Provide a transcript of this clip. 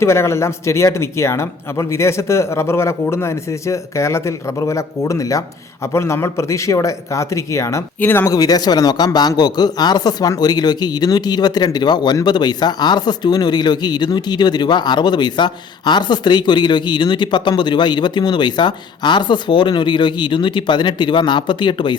വിലകളെല്ലാം സ്റ്റഡിയായിട്ട് നിൽക്കുകയാണ്. അപ്പോൾ വിദേശത്ത് റബ്ബർ വില കൂടുന്നതനുസരിച്ച് കേരളത്തിൽ റബ്ബർ വില കൂടുന്നില്ല. അപ്പോൾ നമ്മൾ പ്രതീക്ഷയോടെ കാത്തിരിക്കുകയാണ്. ഇനി നമുക്ക് വിദേശ വില നോക്കാം. ബാങ്കോക്ക് RSS 1 ഒരു കിലോയ്ക്ക് 222 രൂപ 9 പൈസ. RSS 2-ന് ഒരു കിലോയ്ക്ക് 220 രൂപ 60 പൈസ. RSS 3-ക്ക് ഒരു കിലോയ്ക്ക് 219 രൂപ 23 പൈസ. RSS 4-ന് ഒരു കിലോയ്ക്ക് 218 രൂപ 48 പൈസ.